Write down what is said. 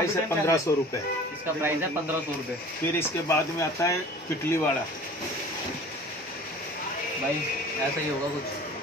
Price है 1500 रुपये। इसका प्राइस है 1500 रुपये। फिर इसके बाद में आता है किटली वाला। भाई ऐसा ही होगा कुछ।